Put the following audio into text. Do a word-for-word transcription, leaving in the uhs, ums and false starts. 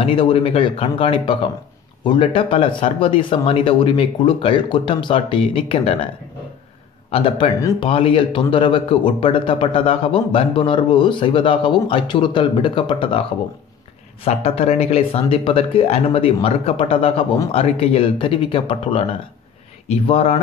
மனித உரிமைகள் கண்காணிப்பகம் உள்ளிட்ட பல சர்வதேச மனித உரிமை குழுக்கள் குற்றம் சாட்டி நிற்கின்றன. அந்த பெண் பாலியல் தொந்தரவுக்கு உட்படுத்தப்பட்டதாகவும் வன்புணர்வு செய்வதாகவும் அச்சுறுத்தல் விடுக்கப்பட்டதாகவும் சட்டத்தரணிகளை சந்திப்பதற்கு அனுமதி மறுக்கப்பட்டதாகவும் அறிக்கையில் தெரிவிக்கப்பட்டுள்ளன. இவ்வாறான